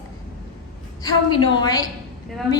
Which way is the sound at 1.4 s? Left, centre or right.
Centre.